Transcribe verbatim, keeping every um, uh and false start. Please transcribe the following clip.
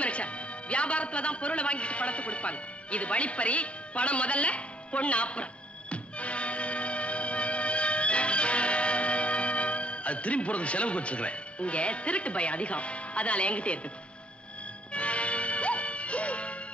மனுஷன் வியாபாரத்துலதான் பொருளை வாங்கிட்டு பணத்தை கொடுப்பாங்க. இது வழிப்பறி. பணம் முதல்ல, பொண்ணு அப்புறம். அது திரும்பி போறதுக்கு செலவுக்கு வச்சிருக்கிறேன். இங்க திருட்டு பயம் அதிகம், அதனால என்கிட்ட இருக்குது.